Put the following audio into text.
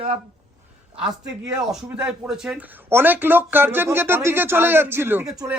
আসতে গিয়ে অসুবিধায় পড়েছেন। অনেক লোক কার্জন গেটের দিকে চলে যাচ্ছিল। চলে।